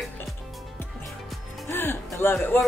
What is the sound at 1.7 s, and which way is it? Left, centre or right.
Speech, left.